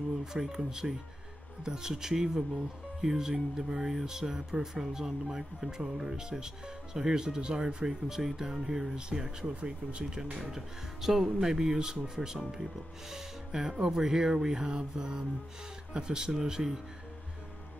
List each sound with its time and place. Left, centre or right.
0.2 s speech: centre
10.3 s speech: centre